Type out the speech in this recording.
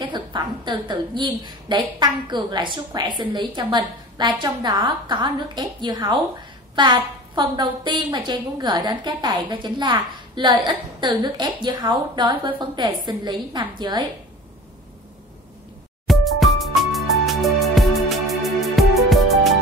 Cái thực phẩm từ tự nhiên để tăng cường lại sức khỏe sinh lý cho mình, và trong đó có nước ép dưa hấu. Và phần đầu tiên mà Trang muốn gửi đến các bạn đó chính là lợi ích từ nước ép dưa hấu đối với vấn đề sinh lý nam giới.